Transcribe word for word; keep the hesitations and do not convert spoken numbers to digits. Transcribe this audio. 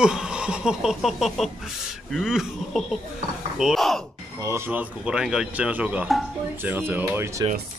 うおよし、まずここら辺からいっちゃいましょうか。いっちゃいますよ、いっちゃいます。